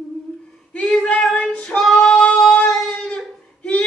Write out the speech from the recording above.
He's erring child. He